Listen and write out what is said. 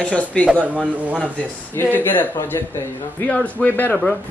IShowSpeed got one of this. You need to get a projector, you know. VR is way better, bro.